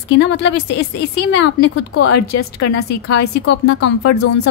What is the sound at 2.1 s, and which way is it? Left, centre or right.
Speech, left.